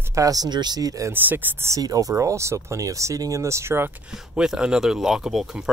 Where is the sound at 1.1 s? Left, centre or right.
Right.